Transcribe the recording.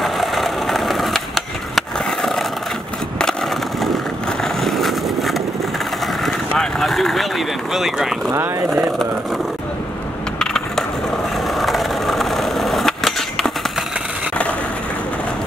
All right, I'll do Willy then. Willy grind. I never.